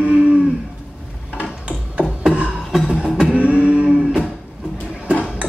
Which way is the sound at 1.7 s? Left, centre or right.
Right.